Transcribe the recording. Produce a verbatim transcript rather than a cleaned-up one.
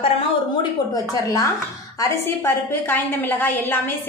அப்புறமா ஒரு மூடி போட்டு வச்சிடலாம். அரிசி, பருப்பு, காய்ந்த மிளகாய் எல்லாமே.